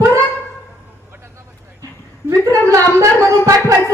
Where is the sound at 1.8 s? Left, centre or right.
Right.